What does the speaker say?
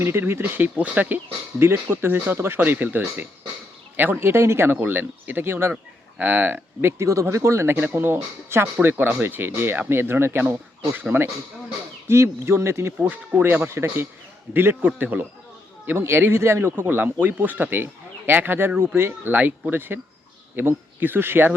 মিনিটের ভিতরে সেই পোস্টটাকে ডিলিট করতে হয়েছে অথবা সরিয়ে ফেলতে হয়েছে। এখন এটাই উনি কেন করলেন? এটা কি ওনার ব্যক্তিগতভাবে করলেন নাকি না কোনো চাপ প্রয়োগ করা হয়েছে যে আপনি এ ধরনের কেন পোস্ট করেন, মানে কী জন্যে তিনি পোস্ট করে আবার সেটাকে ডিলিট করতে হলো? এবং এরই ভিতরে আমি লক্ষ্য করলাম ওই পোস্টটাতে 1000-এর উপরে লাইক পড়েছেন এবং কিছু শেয়ার।